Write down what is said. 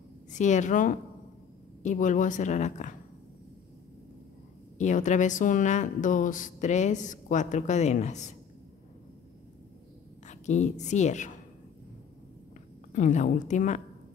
Cierro y vuelvo a cerrar acá. Y otra vez 1, 2, 3, 4 cadenas. Aquí cierro. En la última.